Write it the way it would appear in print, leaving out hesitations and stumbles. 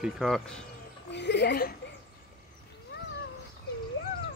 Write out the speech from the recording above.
Peacocks? Yeah.